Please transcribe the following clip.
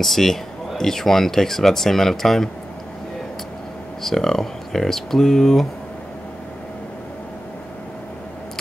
See, each one takes about the same amount of time. So there's blue.